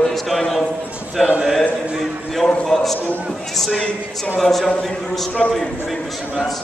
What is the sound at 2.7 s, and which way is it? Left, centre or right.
A man's voice, centre.